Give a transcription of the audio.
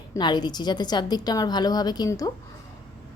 নাড়িয়ে দিচ্ছি, যাতে চারদিকটা আমার ভালোভাবে কিন্তু।